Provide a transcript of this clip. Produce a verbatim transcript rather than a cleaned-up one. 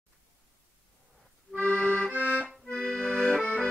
(no speech)